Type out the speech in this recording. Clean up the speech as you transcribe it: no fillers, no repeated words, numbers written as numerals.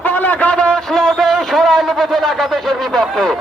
একাদশ লড়বে সরাইল উপজেলা একাদশের বিপক্ষে।